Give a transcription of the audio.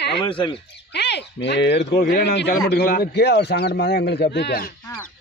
சாமி. நீ எடுத்துக்கொள்கிறேன், நான் கிளம்பிட்டுங்களா? உனக்கே அவர் சங்கடமாக தான், எங்களுக்கு எப்படி?